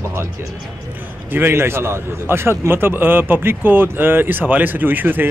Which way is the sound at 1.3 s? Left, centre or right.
Right.